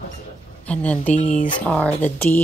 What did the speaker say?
And then these are the D.